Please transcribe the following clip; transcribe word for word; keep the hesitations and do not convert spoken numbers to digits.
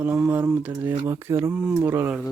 Falan var mıdır diye bakıyorum. Buralarda.